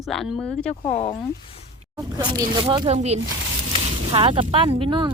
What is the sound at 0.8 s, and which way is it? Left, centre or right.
Speech, centre.